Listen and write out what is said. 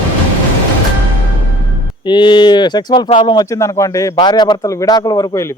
ఈ sexual problem వచ్చిందనుకోండి, భార్యాభర్తలు విడాకుల వరకు వెళ్ళి.